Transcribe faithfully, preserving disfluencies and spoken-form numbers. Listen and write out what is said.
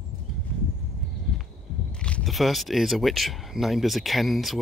The first is a witch named as a Kensworth.